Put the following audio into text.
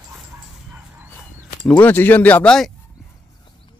Núi là chị Hiên đẹp đấy.